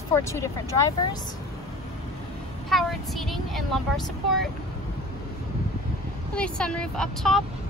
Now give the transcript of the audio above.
For two different drivers, powered seating and lumbar support, with a sunroof up top.